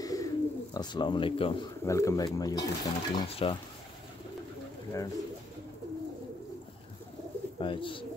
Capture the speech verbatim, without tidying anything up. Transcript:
अस्सलाम वालेकुम, welcome back my YouTube channel P M star. Friends, आज।